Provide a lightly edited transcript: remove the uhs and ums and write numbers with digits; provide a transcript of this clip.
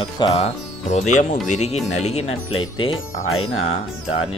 యొక్క హృదయము విరిగి నలిగినట్లయితే ఆయన దానిని.